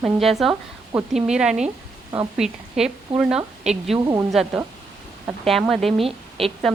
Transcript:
म्हणजे असं कोथिंबीर आणि पीठ हे पूर्ण एकजीव होऊन जातं. त्यामध्ये मी 1 चमचा.